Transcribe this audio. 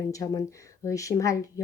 점은 의심할